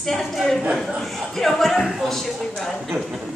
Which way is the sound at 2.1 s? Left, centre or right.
Centre.